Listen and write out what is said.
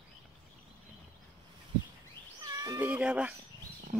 한비 이리 와봐.